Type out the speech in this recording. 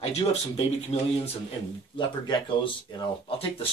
I do have some baby chameleons and leopard geckos, and I'll take the